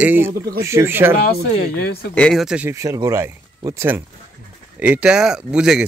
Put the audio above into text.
এই শিবসার, এই হচ্ছে শিবসার গোড়ায়, বুঝছেন? এটা বুঝে গেছে।